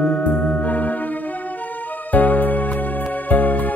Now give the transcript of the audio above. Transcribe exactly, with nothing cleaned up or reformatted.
(no speech)